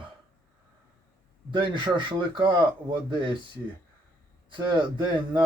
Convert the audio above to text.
День шашлика в Одесі. Це день.